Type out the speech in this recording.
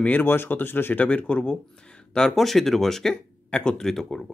মেয়ের বয়স কত ছিল সেটা বের করব, তারপর সেই দুটো বয়সকে একত্রিত করব।